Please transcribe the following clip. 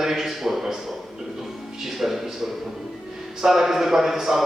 Największych spółek państwowych, żeby tu wciskać jakieś swoje produkty. W Stanach jest dokładnie to samo.